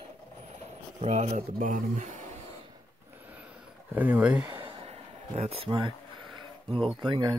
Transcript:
Rot at the bottom. Anyway, that's my little thing I